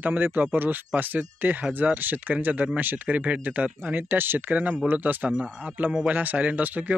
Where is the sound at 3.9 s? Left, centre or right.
Right.